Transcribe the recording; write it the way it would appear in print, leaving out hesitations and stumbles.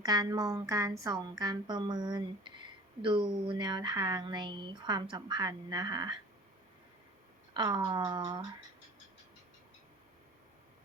การมองการส่องการประเมิน ดูแนวทางในความสัมพันธ์นะคะ